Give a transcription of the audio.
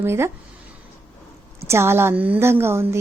మీద చాలా అందంగా ఉంది.